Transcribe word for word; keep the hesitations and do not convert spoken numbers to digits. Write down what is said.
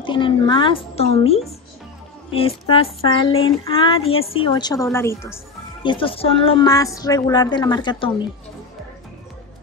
Tienen más Tommy's. Estas salen a dieciocho dolaritos. Y estos son lo más regular de la marca Tommy.